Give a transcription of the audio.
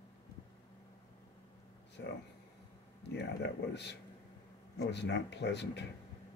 So, yeah, that was not pleasant.